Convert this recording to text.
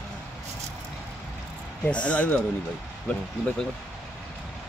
Yes. Ano, Ronnie Boy? Ronnie Boy.